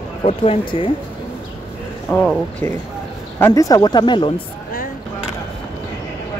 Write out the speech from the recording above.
For 20? Oh, okay. And these are watermelons?